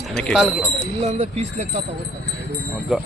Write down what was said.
ಮೇಕೆ. ಕಾಲ್ಗೆ. ಇಲ್ಲಾಂದ್ರೆ ಪೀಸ್ ಲೆಕ್ಕ ತಗೋತಾರೆ. ಹಗ್ಗ.